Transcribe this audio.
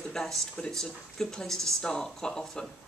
The best, but it's a good place to start quite often.